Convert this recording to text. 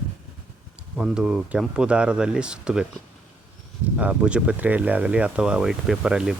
ಒಂದು ಕೆಂಪು ದಾರದಲ್ಲಿ ಸುತ್ತಬೇಕು. ಆ ಭುಜಪತ್ರೆಯಲ್ಲಿ ಆಗಲಿ ಅಥವಾ ವೈಟ್ ಪೇಪರಲ್ಲಿ.